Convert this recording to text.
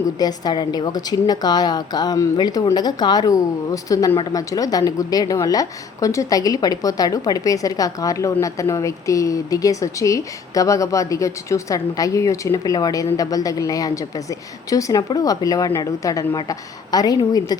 గుద్దేస్తాడండి. ఒక చిన్న వెళుతూ ఉండగా కారు వస్తుందన్నమాట మధ్యలో. దాన్ని గుద్దేయడం వల్ల కొంచెం తగిలి పడిపోతాడు. పడిపోయేసరికి ఆ కారులో ఉన్న అతను వ్యక్తి దిగేసి వచ్చి గబగబా దిగొచ్చి చూస్తాడనమాట. అయ్యయ్యో చిన్న పిల్లవాడు ఏదైనా దెబ్బలు తగిలినాయా అని చెప్పేసి చూసినప్పుడు ఆ పిల్లవాడిని అడుగుతాడనమాట, అరే నువ్వు ఇంత